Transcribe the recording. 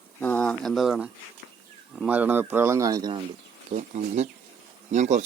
എന്താ പറയണേ, മരണവെപ്രാളം കാണിക്കുന്നുണ്ട്. അപ്പോൾ അങ്ങനെ ഞാൻ കുറച്ച്.